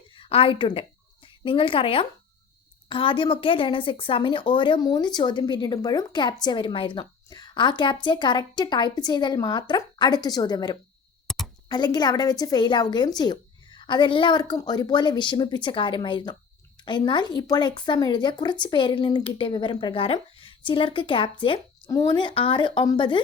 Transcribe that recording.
ആയിട്ടുണ്ട്. നിങ്ങൾക്കറിയാം, ആദ്യമൊക്കെ ലേണേഴ്സ് എക്സാമിന് ഓരോ 3 ചോദ്യം പിന്നിടുമ്പോഴും ക്യാപ്ച വരുമായിരുന്നു. ആ captcha correct type ചെയ്താൽ മാത്രം അടുത്ത ചോദ്യം വരും, അല്ലെങ്കിൽ അവിടെ വെച്ച് ഫെയിൽ ആവുകയും ചെയ്യും. അതെല്ലാവർക്കും ഒരുപോലെ വിഷമിപ്പിച്ച കാര്യമായിരുന്നു. എന്നാൽ ഇപ്പോൾ എക്സാം എഴുതിയ കുറച്ച് പേരിൽ നിന്ന് കിട്ടിയ വിവരം പ്രകാരം ചിലർക്ക് ക്യാപ്ച 3, 6, 9.